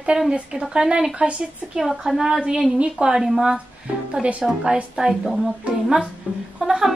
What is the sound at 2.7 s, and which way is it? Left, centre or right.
Music, right.